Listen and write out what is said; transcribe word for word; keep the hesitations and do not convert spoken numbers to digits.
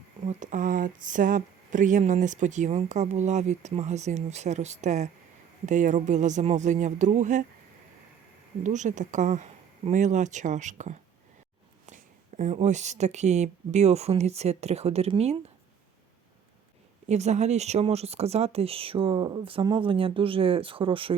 От, а ця приємна несподіванка була від магазину «Все росте», де я робила замовлення вдруге. Дуже така мила чашка. Ось такий біофунгіцид триходермін. І взагалі, що можу сказати, що замовлення дуже з хорошою